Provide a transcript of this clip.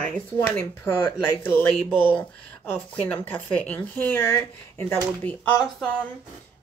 Nice one and put like the label of Queendom Cafe in here, and that would be awesome.